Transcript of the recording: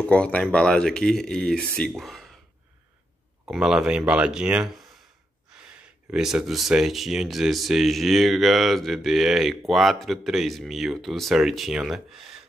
Vou cortar a embalagem aqui e sigo. Como ela vem embaladinha. Ver se tá tudo certinho. 16 GB, DDR4, 3000, tudo certinho, né?